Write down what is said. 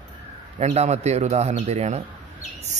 രണ്ടാമത്തെ ഒരു ഉദാഹരണം തരികയാണ്.